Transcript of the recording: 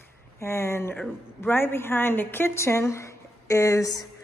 And right behind the kitchen is